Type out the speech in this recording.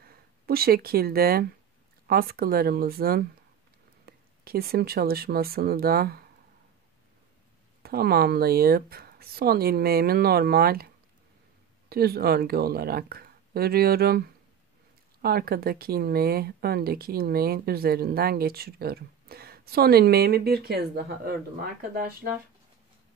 Bu şekilde askılarımızın kesim çalışmasını da tamamlayıp son ilmeğimi normal düz örgü olarak örüyorum. Arkadaki ilmeği öndeki ilmeğin üzerinden geçiriyorum. Son ilmeğimi bir kez daha ördüm arkadaşlar.